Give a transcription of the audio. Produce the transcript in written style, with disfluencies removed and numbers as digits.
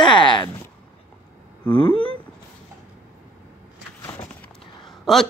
Sad.